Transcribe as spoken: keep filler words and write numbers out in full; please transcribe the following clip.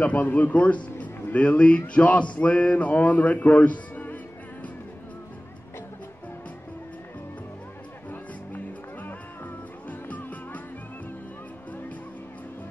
Up on the blue course, Lily Jocelyn on the red course.